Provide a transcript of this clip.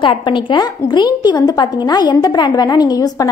Add பண்ணிக்கிறேன். Green tea வந்து பார்த்தீங்கன்னா எந்த பிராண்ட் வேணால் நீங்கள் யூஸ் பண்ணலாம்.